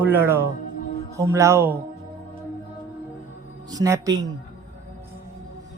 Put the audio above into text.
હુલ્લડો, હુમલાઓ, સ્નેપિંગ.